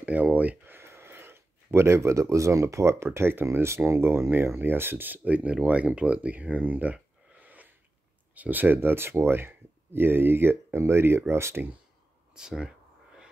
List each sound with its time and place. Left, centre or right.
0.0 s a sound: right
0.7 s speech: right
12.4 s speech: centre